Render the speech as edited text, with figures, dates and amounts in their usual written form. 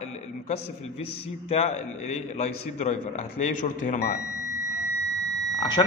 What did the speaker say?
المكثف ال VC بتاع الايه ال IC driver، هتلاقيه شورت هنا معاك. عشان.